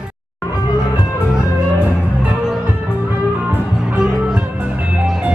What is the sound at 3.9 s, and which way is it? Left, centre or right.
Music, centre.